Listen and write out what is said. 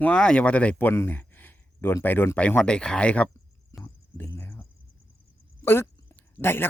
ว้าอย่าว่าแต่ได้ปนเนี่ย โดนไปโดนไปฮอดได้ขายครับ ดึงแล้ว ปึ๊ก ได้แล้ว